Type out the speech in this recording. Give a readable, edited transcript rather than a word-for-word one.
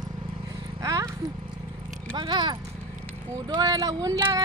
आ बघा, डोळ्याला ऊन लागायला.